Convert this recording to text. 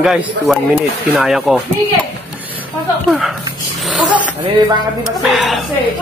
Guys, 1 minute, kinaya ko. Ano yung bangat di basi?